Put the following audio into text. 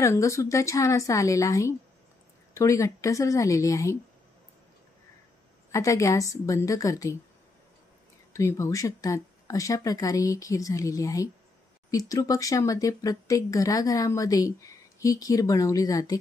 रंगसुद्धा छान असा आलेला आहे, थोडी घट्टसर झालेली आहे. आता गॅस बंद करते. तुम्ही पाहू शकता अशा प्रकारे ही खीर झालेली आहे. पितृपक्षामध्ये प्रत्येक घराघरामध्ये ही खीर बनवली जाते.